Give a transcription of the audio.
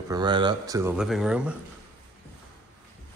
Open right up to the living room.